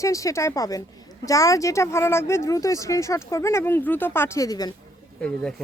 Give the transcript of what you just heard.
সেটাই পাবেন। যার যেটা ভালো লাগবে দ্রুত স্ক্রিনশট করবেন এবং দ্রুত পাঠিয়ে দিবেন। এই যে দেখেন।